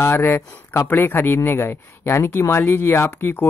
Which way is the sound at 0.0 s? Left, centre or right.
Left.